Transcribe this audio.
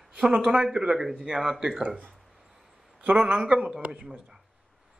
その唱えてるだけで次元上がっていくからです。それを何回も試しました。